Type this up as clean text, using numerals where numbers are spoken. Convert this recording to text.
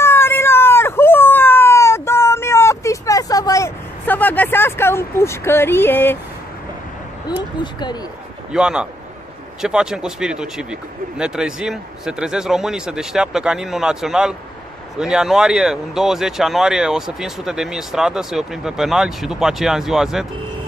Hua! 2018 să vă găsească în pușcărie. În pușcărie. Ioana, ce facem cu spiritul civic? Ne trezim, se trezesc românii, se deșteaptă ca în imnul național. În ianuarie, în 20 ianuarie, o să fim sute de mii în stradă, să-i oprim pe penali și după aceea în ziua Z.